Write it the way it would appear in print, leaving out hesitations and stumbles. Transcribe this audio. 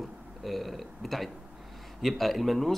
بتاعتنا. يبقى ال mannose.